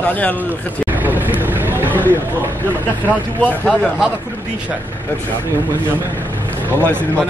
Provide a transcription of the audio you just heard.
عليها الختم. يلا دخل هذا جوا، هذا كله بده ينشال. والله يا سيدي ما.